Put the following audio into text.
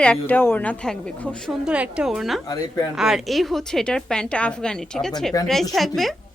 একটা ওড়না থাকবে, খুব সুন্দর একটা ওড়না। আর এই প্যান্ট, আর এই হচ্ছে এটার প্যান্টটা আফগানি, ঠিক আছে? প্রাইস থাকবে।